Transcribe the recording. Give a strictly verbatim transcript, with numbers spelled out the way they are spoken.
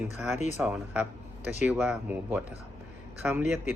สินค้าที่สองนะครับ จะชื่อว่าหมูบดนะครับคำเรียกติด